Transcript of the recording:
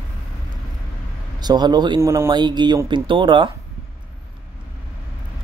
So haluin mo ng maigi yung pintura.